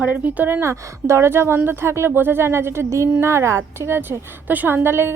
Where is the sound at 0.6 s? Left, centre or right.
Right.